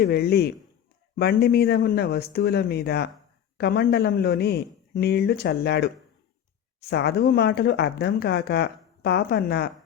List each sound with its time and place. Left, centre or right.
0.0 s speech: left